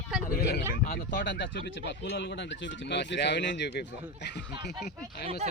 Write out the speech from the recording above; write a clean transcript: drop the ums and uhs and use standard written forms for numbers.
అదేవిధంగా ఆ తోట అంతా చూపించు, కూలోళ్ళు కూడా అంటే చూపించు. శ్రావణి చూపిపో. ఆయమ్మ.